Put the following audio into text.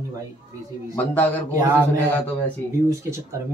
भाई बीसी बंदा अगर गौर से सुनेगा तो वैसी व्यूज के चक्कर में।